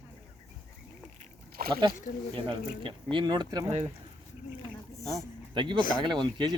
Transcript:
ಮತ್ತೆ ಏನಾದ್ರು ಮೀನು ನೋಡ್ತೀರಮ್ಮ? ಹಾಂ, ತೆಗಿಬೇಕಾಗಲೇ 1 ಕೆಜಿ.